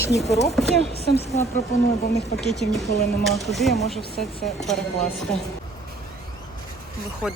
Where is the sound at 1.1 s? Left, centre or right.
Left.